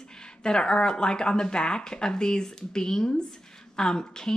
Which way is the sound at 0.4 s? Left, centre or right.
Centre.